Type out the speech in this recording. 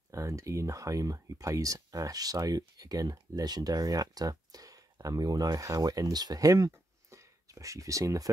And Ian Holm, who plays Ash. So again, legendary actor, and we all know how it ends for him, especially if you've seen the